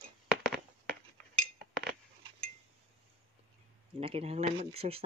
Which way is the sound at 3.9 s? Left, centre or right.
Right.